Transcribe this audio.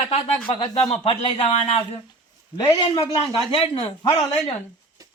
હતા તક ભગતબા મફત લઈ જવાના છે. લઈ લે ને મગલા ગાધે જ ને, હળો લઈ લે ને.